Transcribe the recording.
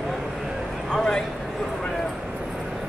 All right, look around.